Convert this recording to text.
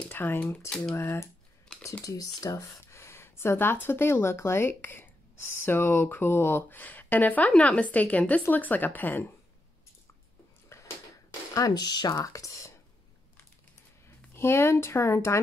Time to do stuff. So that's what they look like. So cool. And if I'm not mistaken, this looks like a pen. I'm shocked. Hand turned diamond.